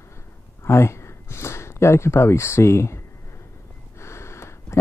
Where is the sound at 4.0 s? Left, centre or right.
Left.